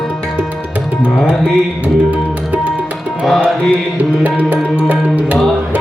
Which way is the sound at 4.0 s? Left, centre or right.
Right.